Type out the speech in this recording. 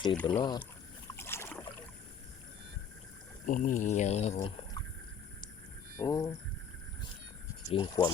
ซื้อบ่เนาะ บ่มีอิหยังครับผม โอ้ ดึงความ